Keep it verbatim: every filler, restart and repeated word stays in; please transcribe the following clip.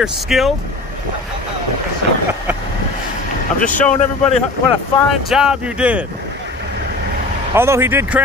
You're skilled. I'm just showing everybody what a fine job you did. Although he did crash.